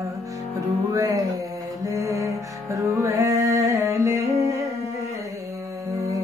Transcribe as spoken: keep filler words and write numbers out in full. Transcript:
रुएले रुएले।